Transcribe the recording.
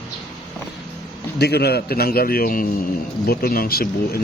Di ko na tinanggal yung buto ng sibuyas.